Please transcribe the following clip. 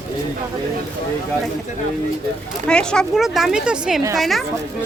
ভাইয়া, সবগুলোর দামই তো সেম, তাই না?